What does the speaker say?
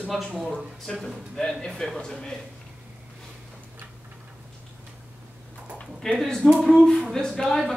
Much more acceptable than F equals ma. Okay, there is no proof for this guy, but